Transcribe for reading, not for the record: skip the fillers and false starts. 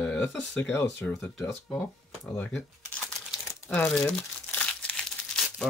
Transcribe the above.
That's a sick Alistair with a dusk ball. I like it. I'm in.